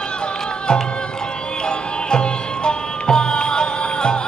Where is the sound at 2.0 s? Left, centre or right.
Left.